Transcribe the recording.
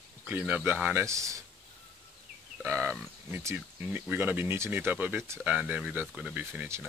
Clean up the harness. We're gonna be neatening it up a bit, and then we're just gonna be finishing